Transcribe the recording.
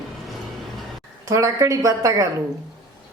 थोडा कढीपत्ता घालू.